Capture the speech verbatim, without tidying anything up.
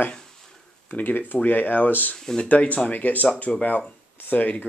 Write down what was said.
Going to give it forty-eight hours. In the daytime it gets up to about thirty degrees.